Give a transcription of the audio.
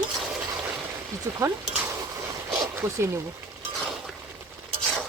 কিছুক্ষণ কষিয়ে নেব।